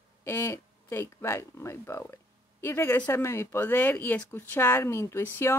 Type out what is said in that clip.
Take back my power. Y regresarme mi poder y escuchar mi intuición.